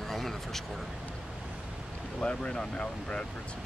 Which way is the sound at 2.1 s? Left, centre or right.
Centre.